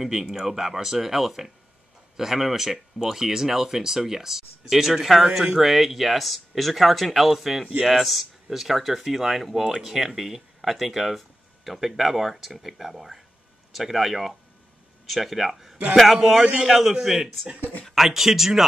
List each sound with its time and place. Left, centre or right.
0.0 s speech: centre